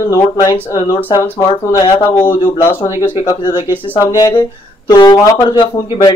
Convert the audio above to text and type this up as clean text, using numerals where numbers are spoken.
Note 9 note 7 smartphone आया था, वो जो ब्लास्ट होने के उसके काफी ज्यादा केसेस सामने आए थे। तो वहां पर जो है फोन की।